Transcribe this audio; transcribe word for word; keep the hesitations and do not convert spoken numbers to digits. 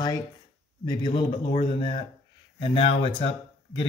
Height, maybe a little bit lower than that. And now it's up getting